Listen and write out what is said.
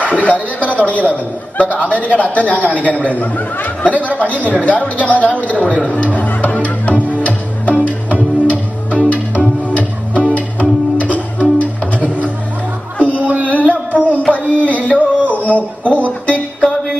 ഒരു കറിവേപ്പില തുടങ്ങിയതാവൻ. ഇതൊക്കെ അമേരിക്കയുടെ അച്ഛൻ ഞാൻ കാണിക്കാൻ ഇവിടെ നിന്നുണ്ട്. നിനക്ക് വേറെ പണിയൊന്നുമില്ല. ചായ കുടിക്കാൻ ചായ കുടിച്ചിട്ട് കൂടെ ഇവിടുന്ന്. മുല്ലപ്പൂമ്പല്ലിലോ മുക്കൂത്തിക്കവിൾ.